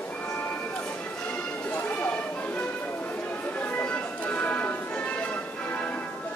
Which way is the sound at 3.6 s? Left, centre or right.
Left.